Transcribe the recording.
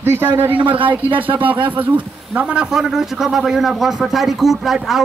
Sich dahinter die Nummer 3, Kilian Stopper, auch er versucht nochmal nach vorne durchzukommen, aber Jona Brosch verteidigt gut, bleibt auf.